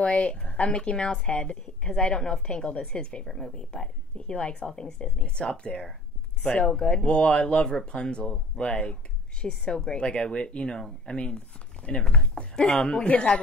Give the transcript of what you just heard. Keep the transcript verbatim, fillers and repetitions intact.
A Mickey Mouse head, because I don't know if Tangled is his favorite movie, but he likes all things Disney. It's up there. But, so good. Well, I love Rapunzel. Like, she's so great. Like, I would, you know, I mean, never mind. Um, we can talk.